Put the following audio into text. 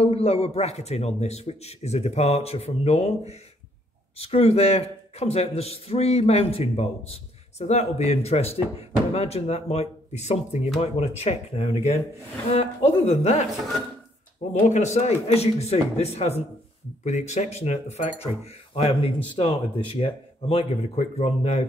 Lower bracketing on this, which is a departure from norm. Screw there, comes out, and there's three mounting bolts. So that'll be interesting. I imagine that might be something you might want to check now and again. Other than that, what more can I say? As you can see, this hasn't, with the exception at the factory, I haven't even started this yet. I might give it a quick run now.